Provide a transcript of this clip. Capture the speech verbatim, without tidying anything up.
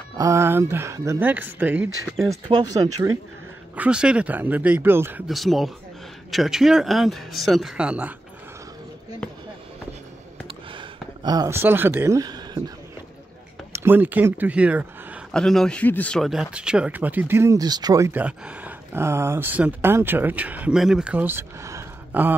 And the next stage is twelfth century Crusader time, that they built the small church here and Saint Hannah. Uh, Salah ad-Din, when he came to here, I don't know if he destroyed that church, but he didn't destroy the uh, Saint Anne church, mainly because uh,